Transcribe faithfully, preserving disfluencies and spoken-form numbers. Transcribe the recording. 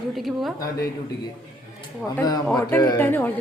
ഡ്യൂട്ടിക്ക് പോവാ. ആ, ഡേ ഡ്യൂട്ടിക്ക്. ഓട്ടം ഓട്ടം കിട്ടാൻ.